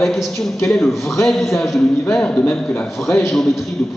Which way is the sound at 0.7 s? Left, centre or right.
Centre.